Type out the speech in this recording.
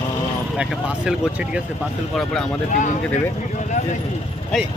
একটা পার্সেল করছে, ঠিক আছে? পার্সেল করার পরে আমাদের তিনজনকে দেবে, ঠিক আছে? এই।